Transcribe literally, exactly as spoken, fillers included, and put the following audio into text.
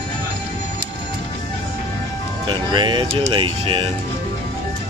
Congratulations.